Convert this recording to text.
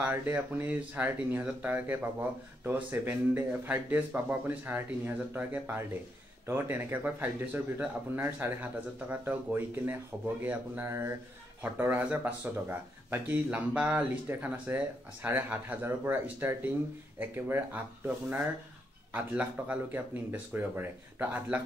Per day আপুনি 3500 টকাকৈ পাব। তো 7 ডে 5 ডেজ পাব আপুনি 3500 টকাকৈ পাৰ ডে। তো তেনেকৈ 5 ডেজৰ ভিতৰত আপোনাৰ 7500 টকা, তো গৈ কিনে হ'বগৈ আপোনাৰ 17,500 টকা। বাকী লাম্বা লিষ্ট এখন আছে, 7500ৰ পৰা ষ্টাৰ্টিং একেবাৰে আপ টু আপোনাৰ 8 লাখ টকালৈকে আপুনি ইনভেষ্ট কৰিব পাৰে। তো 8 লাখ।